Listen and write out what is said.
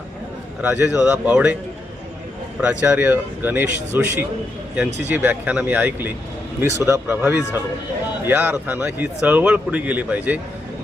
राजेशदादा पावडे, प्राचार्य गणेश जोशी यांची जी व्याख्यानं मी ऐकली, मी सुद्धा प्रभावित झालो. या अर्थानं ही चळवळ पुढे गेली पाहिजे.